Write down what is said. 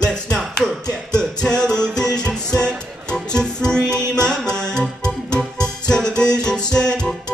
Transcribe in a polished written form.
Let's not forget the television set to free my mind. Television set.